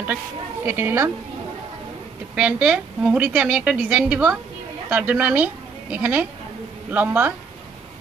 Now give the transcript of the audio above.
কেটে নিলাম। প্যান্টে মুহুরিতে আমি একটা ডিজাইন দিব, তার জন্য আমি এখানে লম্বা।